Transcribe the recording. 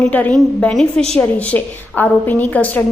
Monitoring beneficiary છે. આરોપીની custody.